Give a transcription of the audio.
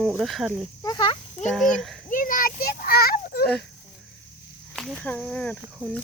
เด้อค่ะนี่ นะคะ จ้า นี่นาเจ็บอ่ะ นี่ค่ะทุกคน